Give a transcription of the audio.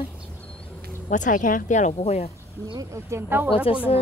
我拆开，不要了，我不会啊。你剪刀。我这是。